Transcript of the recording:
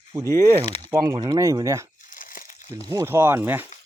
ผู้ดีป่องพุ่นข้างในพุ่นเนี่ย เป็นหูท่อนไหม